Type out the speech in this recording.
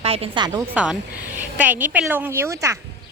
ไปเป็นศาลลูกศร แต่อันนี้เป็นโรงยิ้วจ้ะ